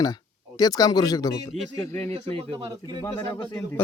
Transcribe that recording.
ना, तेच काम करू शकतो फक्त. इतकं क्रेन येत नाही इथं.